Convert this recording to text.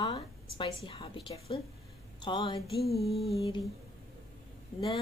Spicy ha, be careful. Qadiri.